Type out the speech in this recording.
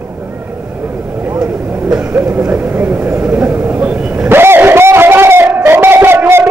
2014च्या निवडणुकीत.